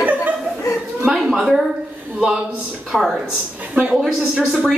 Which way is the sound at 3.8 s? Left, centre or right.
Centre.